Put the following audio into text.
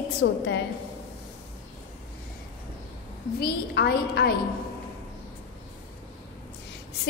होता है। VII।